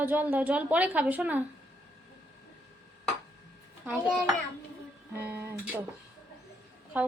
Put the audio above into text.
জল দাও, জল পরে খাবে শোনা। হ্যাঁ তো খাও।